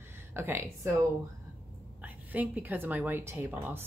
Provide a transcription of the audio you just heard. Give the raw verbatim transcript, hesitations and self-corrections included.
Okay, so I think because of my white table, I'll